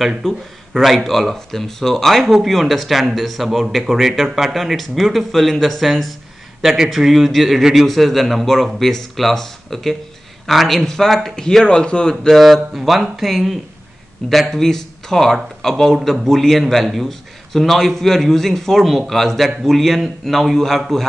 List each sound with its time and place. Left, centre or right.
0.2 s a man's voice: centre
11.3 s speech: centre
12.4 s a man's voice: centre